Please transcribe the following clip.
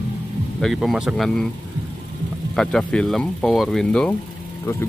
Lagi pemasangan kaca film power window, terus juga.